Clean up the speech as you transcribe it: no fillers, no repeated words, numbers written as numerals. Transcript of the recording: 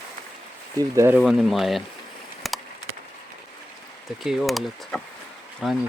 Пів дерева немає. Такий огляд ранніх.